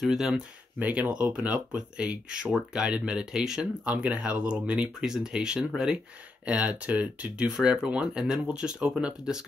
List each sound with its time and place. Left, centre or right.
0.0 s speech: centre
0.3 s speech: right
3.8 s speech: centre